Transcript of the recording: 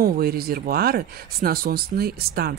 Новые резервуары с насосной станцией.